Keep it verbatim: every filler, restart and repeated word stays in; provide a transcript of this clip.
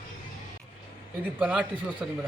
ఇది బనారస్ టిష్యూ వస్తుంది మేడం.